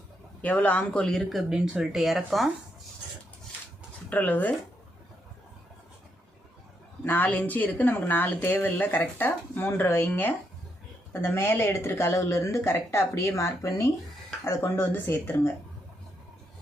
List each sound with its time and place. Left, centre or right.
0.4 s speech: centre
4.1 s speech: left
7.0 s speech: left